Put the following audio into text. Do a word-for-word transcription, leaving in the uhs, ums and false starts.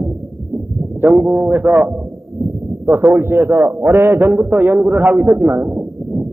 정부에서 또 서울시에서 오래전부터 연구를 하고 있었지만.